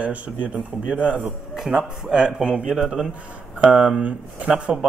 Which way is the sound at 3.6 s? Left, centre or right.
Right.